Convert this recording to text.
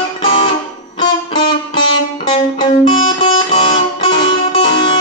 (no speech)